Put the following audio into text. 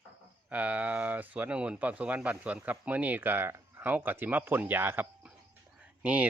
สวนองุ่นป้อมสุวรรณบ้านสวนครับเมื่อนี้ก็เฮาก็สิมาพ่นยาครับ นี่